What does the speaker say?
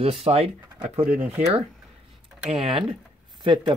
This side, I put it in here and fit the